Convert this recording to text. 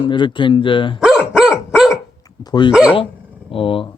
이렇게 이제 보이고.